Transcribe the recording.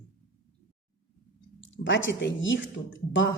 Бачите, їх тут багато.